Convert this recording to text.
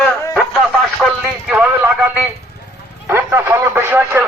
ভুট্টা চাষ করলি, কিভাবে লাগালি, ভুট্টা ফলন বেশি হয়।